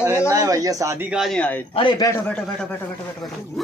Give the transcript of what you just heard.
अरे नहीं भैया, शादी काजे आए। अरे बैठो, बैठो, बैठो, बैठो।